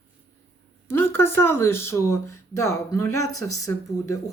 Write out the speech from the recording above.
Ну і казали, що да, обнуляться все буде.